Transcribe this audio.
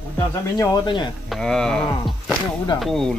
Udang sambil nyo katanya. Ha. Tengok udang. Oh,